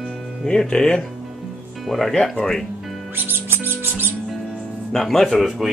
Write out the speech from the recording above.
Here, Ted, what I got for you. Not much of a squeeze.